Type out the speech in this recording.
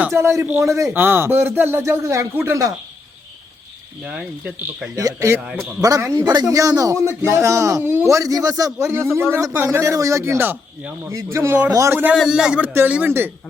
പോണത്. വെറുതെ അല്ല, കണക്കൂട്ടണ്ട. ഞാൻ എന്റെ അടുത്ത് കല്യാണക്കാരും ഇവിടെ ഇല്ലാന്നോ? ഒരു ദിവസം അവിടെ പെൺകുട്ടിയെ ഒഴിവാക്കിണ്ടോ? ഇജ്ജ് മുടക്കലല്ല, ഇവിടെ തെളിവുണ്ട്.